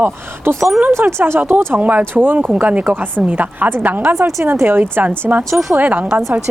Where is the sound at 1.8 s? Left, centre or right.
Right.